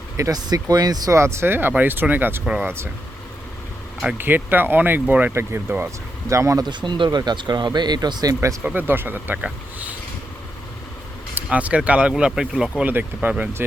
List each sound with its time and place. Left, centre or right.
0.2 s speech: right
1.1 s speech: right
4.2 s speech: right
6.2 s speech: right
6.6 s speech: right
7.2 s speech: right
8.6 s speech: right
11.4 s speech: centre
12.8 s speech: right